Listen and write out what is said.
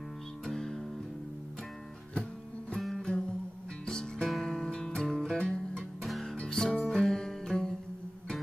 No one knows left your web of somewhere you.